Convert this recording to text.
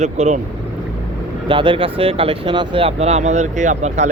করুন। যাদের কাছে কালেকশন আছে আপনারা আমাদেরকে আপনার।